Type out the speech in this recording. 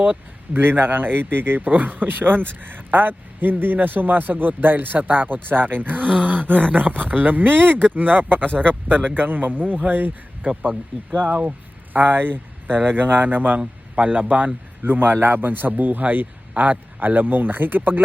Blinak ang ATK Promotions at hindi na sumasagot dahil sa takot sa akin. Napakalamig at napakasarap talagang mamuhay kapag ikaw ay talaga nga namang palaban, lumalaban sa buhay at alam mong nakikipaglaban.